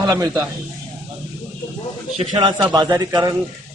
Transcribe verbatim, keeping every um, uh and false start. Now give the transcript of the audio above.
पाहायला मिळत आहे. शिक्षणाचा बाजारीकरण.